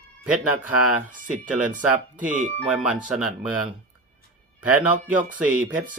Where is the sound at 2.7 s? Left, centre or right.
Centre.